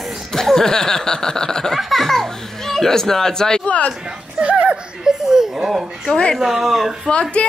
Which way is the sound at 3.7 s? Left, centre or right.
Left.